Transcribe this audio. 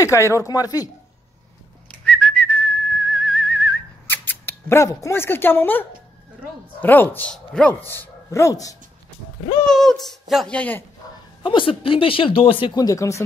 Ca oricum ar fi. Bravo! Cum ai zis că-l cheamă, mă? Rhodes. Rhodes. Rhodes. Rhodes. Rhodes! Ia, ia, ia. Hai, mă, să plimbe și el 2 secunde, că nu sunt.